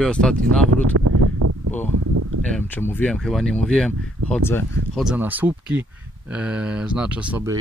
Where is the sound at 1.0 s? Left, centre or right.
Right.